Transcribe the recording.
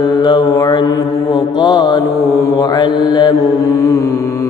عنه وقالوا معلم.